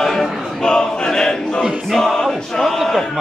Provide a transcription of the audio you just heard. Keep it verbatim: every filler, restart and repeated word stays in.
Wochenende. Ich nehme auf, warte doch mal.